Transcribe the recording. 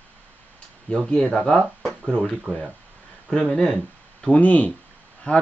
여기에다가 글을 올릴 거예요. 그러면은 돈이